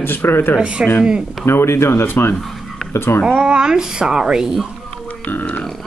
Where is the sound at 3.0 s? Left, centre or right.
Left.